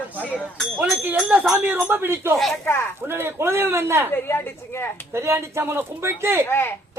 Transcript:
உனக்கு எந்த சாமியை ரொம்ப பிடிக்கும்? உன்னுடைய குலதெய்வம் என்ன? பெரியாண்டிச்சுங்க. பெரியாண்டி சாமனை கும்பிட்டு.